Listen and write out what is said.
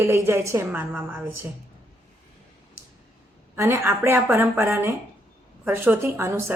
લઈ જાય છે એમ માનવામાં આવે છે અને આપણે આ પરંપરાને વર્ષોથી અનુસર.